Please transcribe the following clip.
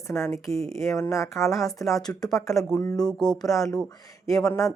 దర్శనానికి ఏమన్నా కాళహస్తిలో ఆ చుట్టుపక్కల గుళ్ళు, గోపురాలు ఏమన్నా.